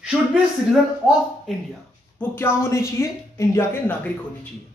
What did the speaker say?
Should be citizen of India, वो क्या होने चाहिए? इंडिया के नागरिक होने चाहिए।